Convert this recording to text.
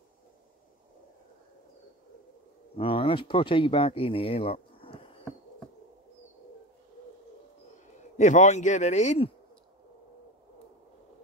Alright, let's put E back in here, look. If I can get it in.